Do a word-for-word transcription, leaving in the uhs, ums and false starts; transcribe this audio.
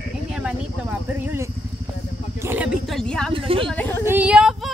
Es mi hermanito, va, pero yo le... ¿Qué le has visto al diablo? Yo no le... Y yo,